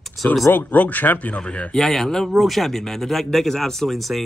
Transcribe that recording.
So the rogue champion over here. Yeah, rogue champion, man. The deck is absolutely insane.